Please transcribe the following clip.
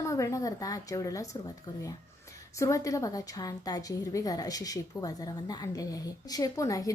मग वेळ न करता आजच्या व्हिडिओला सुरुवात करूया. सुरुवातीला बघा, छान ताजी हिरवीगार अशी शेपू बाजारामध्ये आणलेली आहे. शेपू ना ही.